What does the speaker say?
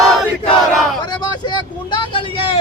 ಅರೆಭಾಷೆಯ ಗೂಂಡಾಗಳಿಗೆ.